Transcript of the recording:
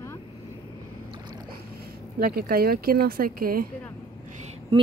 La que cayó aquí no sé qué.